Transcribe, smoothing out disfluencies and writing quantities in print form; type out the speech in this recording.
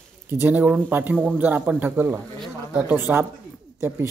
की जेणेकरून पाठीमागून जर आपण ढकललं तर तो साप त्या.